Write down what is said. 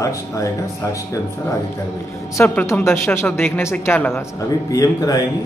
साक्ष्य आएगा, साक्ष्य के अनुसार आगे कार्रवाई करेंगे। सर, प्रथम दृष्टया सर देखने से क्या लगा सर? अभी पीएम कराएंगे।